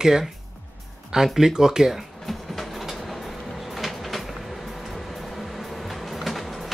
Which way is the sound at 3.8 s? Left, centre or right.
Centre.